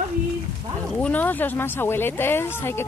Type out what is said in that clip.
Algunos, los más abueletes, hay que